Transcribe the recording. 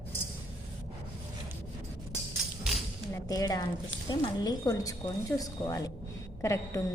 ఇలా తేడా అనిపిస్తే మళ్ళీ కొలుచుకొని చూసుకోవాలి కరెక్ట్.